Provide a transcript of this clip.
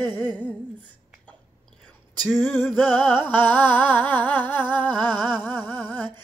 To the high.